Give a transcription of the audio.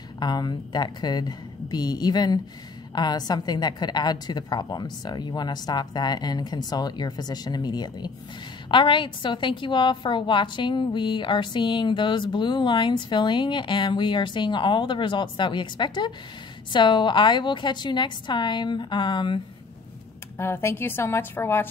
That could be even something that could add to the problem. So you want to stop that and consult your physician immediately. All right, so thank you all for watching. We are seeing those blue lines filling and we are seeing all the results that we expected. So I will catch you next time. Thank you so much for watching.